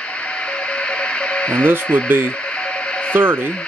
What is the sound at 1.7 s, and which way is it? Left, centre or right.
Speech, right.